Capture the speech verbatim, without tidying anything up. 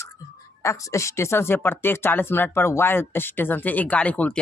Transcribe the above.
X station से प्रत्येक चालीस मिनट पर वाई स्टेशन से एक गाड़ी खुलती है।